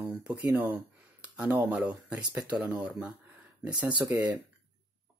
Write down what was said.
Un pochino anomalo rispetto alla norma, nel senso che